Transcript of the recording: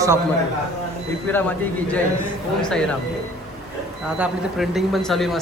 शॉपमध्ये. एकविरा माते की जय, ओम साईराम. आता आपली ते प्रिंटिंग पण चालू आहे.